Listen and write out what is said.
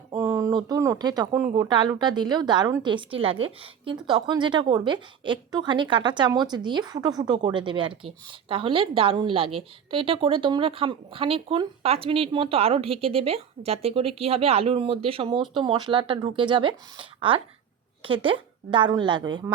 নতুন ওঠে তখন গোটা আলুটা দিলেও দারুণ টেস্টি লাগে, কিন্তু তখন যেটা করবে একটুখানি কাঁটা চামচ দিয়ে ফুটো ফুটো করে দেবে আর কি, তাহলে দারুণ লাগে। তো এটা করে তোমরা খানিকক্ষণ 5 মিনিট মতো আরও ঢেকে দেবে, যাতে করে কি হবে আলুর মধ্যে সমস্ত মশলাটা ঢুকে যাবে আর খেতে দারুণ লাগবে।